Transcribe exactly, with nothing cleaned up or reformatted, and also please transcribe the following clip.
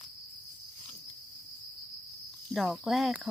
ดอกแรก